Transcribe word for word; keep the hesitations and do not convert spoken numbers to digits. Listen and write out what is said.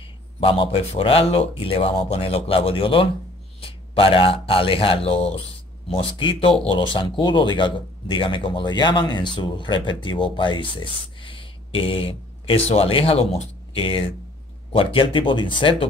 Vamos a perforarlo y le vamos a poner los clavos de olor para alejar los mosquitos o los zancudos, diga, dígame cómo lo llaman en sus respectivos países. Eh, eso aleja los eh, cualquier tipo de insecto.